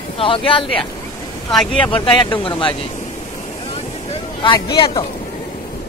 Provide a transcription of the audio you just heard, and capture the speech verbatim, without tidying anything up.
हो गया दिया आ गया बरका या डूंगर माजी आ गया तो।